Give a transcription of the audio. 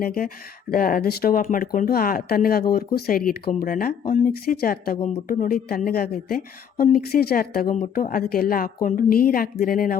ಅದು stove off ಮಾಡಿಕೊಂಡು ತಣ್ಣಗಾಗೋವರೆಗೂ ಸೈಡ್ಗೆ ಇಟ್ಕೊಂಬಿಡೋಣ. ಒಂದು ಮಿಕ್ಸಿ ಜಾರ್ ತೊಗೊಂಬಿಟ್ಟು ನೋಡಿ, ತಣ್ಣಗಾಗೈತೆ. ಒಂದು ಮಿಕ್ಸಿ ಜಾರ್ ತೊಗೊಂಬಿಟ್ಟು ಅದಕ್ಕೆಲ್ಲ ಹಾಕ್ಕೊಂಡು ನೀರು ಹಾಕ್ದಿರೇ ನಾವು.